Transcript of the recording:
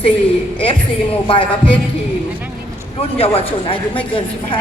4 FC Mobile ประเภททีม รุ่นเยาวชนอายุไม่เกิน